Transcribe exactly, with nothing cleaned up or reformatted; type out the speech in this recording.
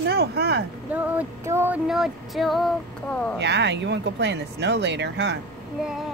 Snow, huh? No, no, no, no. Yeah, you want to go play in the snow later, huh? No.